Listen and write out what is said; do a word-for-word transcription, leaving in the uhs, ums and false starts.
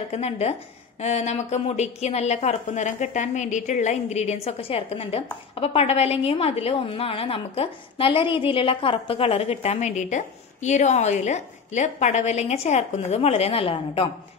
ചേർക്കുന്നുണ്ട്. നമുക്ക് മുടിക്ക് നല്ല കറുപ്പ് നിറം കിട്ടാൻ വേണ്ടിയിട്ടുള്ള ഇൻഗ്രീഡിയൻസ് ഒക്കെ ചേർക്കുന്നുണ്ട്. അപ്പോൾ പടവലങ്ങയും അതിൽ ഒന്നാണ്. നമുക്ക് നല്ല രീതിയിലുള്ള കറുപ്പ് കളർ കിട്ടാൻ വേണ്ടിയിട്ട് ഈ ഒരു ഓയിലിൽ പടവലങ്ങ ചേർക്കുന്നതും വളരെ നല്ലതാണ് കേട്ടോ.